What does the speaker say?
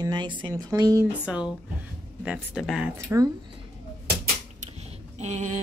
Nice and clean. So that's the bathroom. And